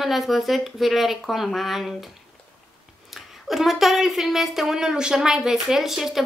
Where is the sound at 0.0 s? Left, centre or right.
Centre.